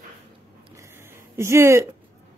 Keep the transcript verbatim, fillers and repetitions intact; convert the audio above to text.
Je.